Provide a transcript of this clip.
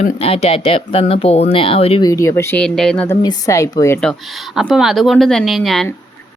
ആ ടാറ്റ തന്ന് പോകുന്ന ആ ഒരു വീഡിയോ. പക്ഷേ എന്റെ കയ്യിൽ നിന്ന് അത് മിസ്സായിപ്പോയി കേട്ടോ. അപ്പം അതുകൊണ്ട് തന്നെ ഞാൻ.